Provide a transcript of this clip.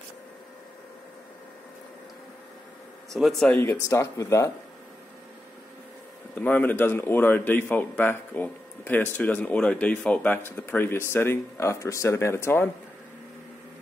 So let's say you get stuck with that. At the moment it doesn't auto default back, or the PS2 doesn't auto default back to the previous setting after a set amount of time.